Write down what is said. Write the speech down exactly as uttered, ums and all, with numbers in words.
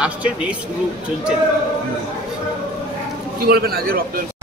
আসছেন, এই শুরু চলছে। কি বলবেন আজকের রক্তদান?